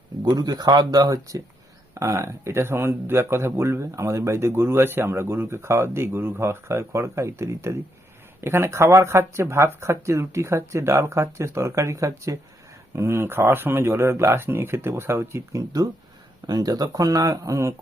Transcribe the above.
গরুকে খাবার দেওয়া হচ্ছে। হ্যাঁ, এটা সম্বন্ধে দু এক কথা বলবে। আমাদের বাড়িতে গরু আছে, আমরা গরুকে খাবার দিই, গরু ঘাস খায়, খড় খায়, ইত্যাদি ইত্যাদি। এখানে খাবার খাচ্ছে, ভাত খাচ্ছে, রুটি খাচ্ছে, ডাল খাচ্ছে, তরকারি খাচ্ছে। খাওয়ার সময় জলের গ্লাস নিয়ে খেতে বসা উচিত, কিন্তু যতক্ষণ না।